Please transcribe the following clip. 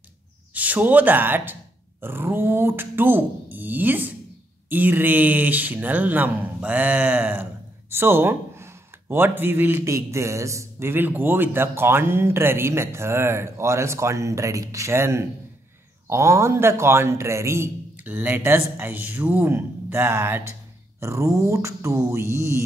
Show that root 2 is irrational number. So what we will take this, we will go with the contrary method or else contradiction. On the contrary, let us assume that root 2